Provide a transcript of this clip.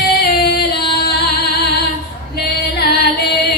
Lela, lela,.